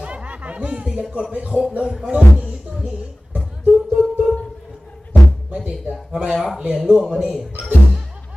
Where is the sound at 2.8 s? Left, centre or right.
Right.